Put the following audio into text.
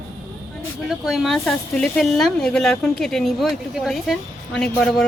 অনেকগুলো কই মাছ আজ তুলে ফেললাম, এগুলো এখন কেটে নিব একটু পরে। অনেক বড় বড়।